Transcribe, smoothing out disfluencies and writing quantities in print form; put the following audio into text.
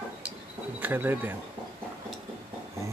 Khai le deng.